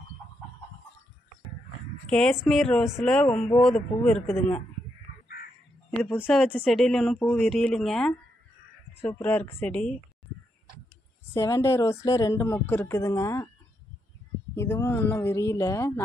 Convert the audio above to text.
காஷ்மீர் ரோஸில் 9 பூ இருக்குதுங்க. இது புதுசாக வச்ச செடியில் இன்னும் பூ விரியலைங்க. சூப்பராக இருக்குது செடி. 7 டே ரோஸில் 2 மொக்கு இருக்குதுங்க. இதுவும் இன்னும் விரியல.